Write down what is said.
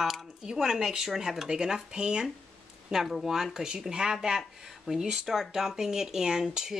You want to make sure and have a big enough pan, number one, because you can have that when you start dumping it into.